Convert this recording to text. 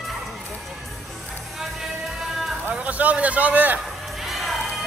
あ、ここ勝負だ、勝負。